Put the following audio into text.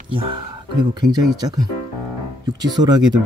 이야, 그리고 굉장히 작은 육지 소라게들.